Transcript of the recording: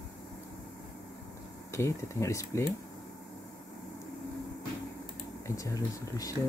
Ok, kita tengok display. Adjust resolution.